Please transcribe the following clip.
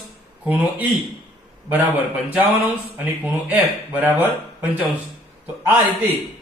ખૂણો E બરાબર 55 અંશ અને ખૂણો F બરાબર 55 અંશ. તો આ રીતે.